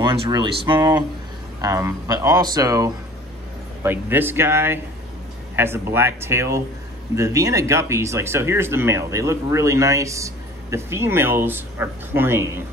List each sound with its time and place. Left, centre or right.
0.0 s speech: centre